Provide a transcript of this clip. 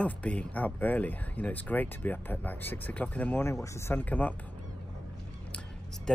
Love being up early. You know, it's great to be up at like 6 o'clock in the morning, watch the sun come up. It's